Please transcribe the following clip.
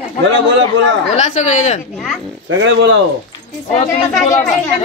बोला बोला बोला. बोला सगळेजण. सगळे बोला हो.